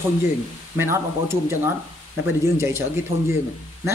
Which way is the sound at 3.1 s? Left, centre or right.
Right.